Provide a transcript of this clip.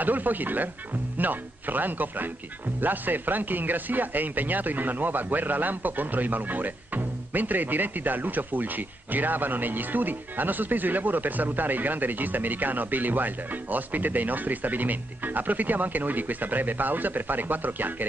Adolfo Hitler? No, Franco Franchi. L'asse Franchi Ingrassia è impegnato in una nuova guerra lampo contro il malumore. Mentre diretti da Lucio Fulci giravano negli studi, hanno sospeso il lavoro per salutare il grande regista americano Billy Wilder, ospite dei nostri stabilimenti. Approfittiamo anche noi di questa breve pausa per fare quattro chiacchiere.